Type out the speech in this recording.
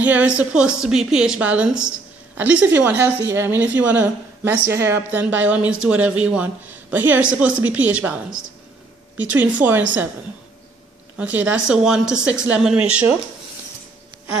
Hair is supposed to be pH balanced. At least if you want healthy hair. I mean, if you want to mess your hair up, then by all means do whatever you want. But hair is supposed to be pH balanced between 4 and 7. Okay, that's a 1 to 6 lemon ratio.